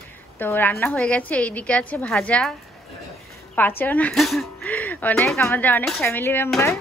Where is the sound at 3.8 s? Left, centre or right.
Centre.